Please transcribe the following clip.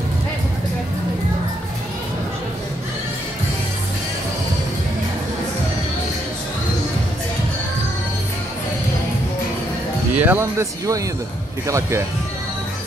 E ela não decidiu ainda o que que ela quer.